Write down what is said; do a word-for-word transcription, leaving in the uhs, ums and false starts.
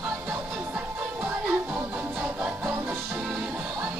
I know exactly what I want and talk like a machine.